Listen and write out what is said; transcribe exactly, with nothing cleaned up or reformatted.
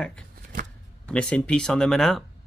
Missing piece on them and out.